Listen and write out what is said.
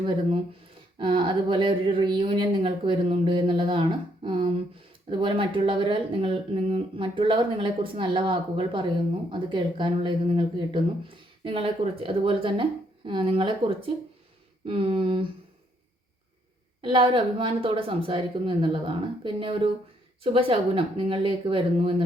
വരുന്നു. അതുപോലെ ഒരു റീയൂണിയൻ നിങ്ങൾക്ക് വരുന്നുണ്ട് എന്നുള്ളതാണ്. അതുപോലെ മറ്റുള്ളവർ നിങ്ങളെക്കുറിച്ച് നല്ല വാക്കുകൾ പറയുന്നു, അത് കേൾക്കാനുള്ള ഇത് നിങ്ങൾക്ക് കിട്ടുന്നു. നിങ്ങളെക്കുറിച്ച് അതുപോലെ തന്നെ നിങ്ങളെക്കുറിച്ച് എല്ലാവരും അഭിമാനത്തോടെ സംസാരിക്കുന്നു എന്നുള്ളതാണ്. പിന്നെ ഒരു ശുഭശകുനം നിങ്ങളിലേക്ക് വരുന്നു.